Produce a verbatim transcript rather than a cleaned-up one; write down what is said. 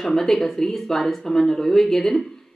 शा मते कसरी इस वायरस थमां नरोए होई गेदे न।